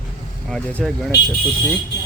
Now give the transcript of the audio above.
આજે છે ગણેશ ચતુર્થી.